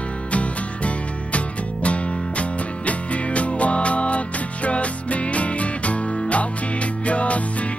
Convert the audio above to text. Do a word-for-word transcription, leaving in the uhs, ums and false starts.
And if you want to trust me, I'll keep your secret.